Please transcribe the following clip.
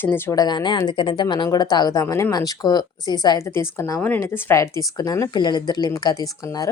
చూడగానే. అందుకనైతే మనం కూడా తాగుదామని మనిషికో సీసా అయితే తీసుకున్నాము. నేనైతే స్ప్రైట్ తీసుకున్నాను, పిల్లలిద్దరు లిమ్కా తీసుకున్నారు.